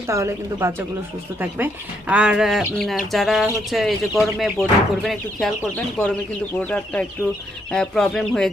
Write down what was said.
তাহলে কিন্তু বাচ্চাগুলো সুস্থ থাকবে। আর যারা হচ্ছে এই যে গরমে বোর্ডিং করবেন, একটু খেয়াল করবেন, গরমে কিন্তু বোর্ডারটা একটু প্রবলেম হয়ে।